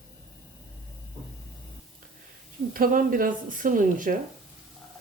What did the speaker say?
Şimdi tavam biraz ısınınca.